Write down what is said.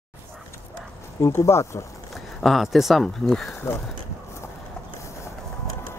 Інкубатор. Ага, ти сам їх. Да.